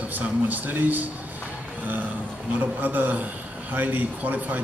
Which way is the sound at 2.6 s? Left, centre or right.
Right.